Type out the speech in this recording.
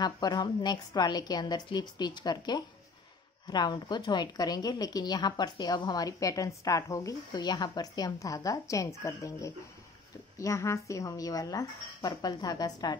यहाँ पर हम नेक्स्ट वाले के अंदर स्लिप स्टिच करके राउंड को जॉइंट करेंगे, लेकिन यहाँ पर से अब हमारी पैटर्न स्टार्ट होगी, तो यहाँ पर से हम धागा चेंज कर देंगे। तो यहाँ से हम ये वाला पर्पल धागा स्टार्ट।